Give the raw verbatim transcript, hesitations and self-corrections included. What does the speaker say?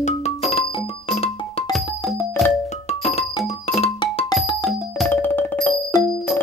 (no speech)